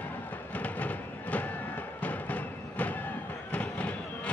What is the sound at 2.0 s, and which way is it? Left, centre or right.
Music, left.